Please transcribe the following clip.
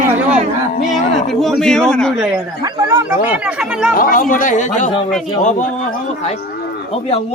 แม่มันน่ะเป็นห่วงแม่มันน่ะ มันบ่ล้มดอกแม่มันนะ คันมันล้ม เอาบ่ได้เดี๋ยว บ่ เขาบ่ขาย เขาไปเอา